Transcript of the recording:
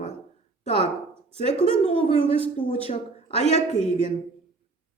Так, це кленовий листочок. А який він?